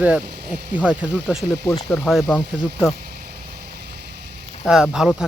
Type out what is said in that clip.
কি হয়, খেজুরটা আসলে পরিষ্কার হয় এবং খেজুরটা ভালো থাকে।